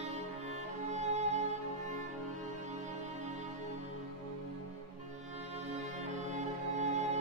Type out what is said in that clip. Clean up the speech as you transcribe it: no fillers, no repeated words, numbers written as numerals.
(no speech)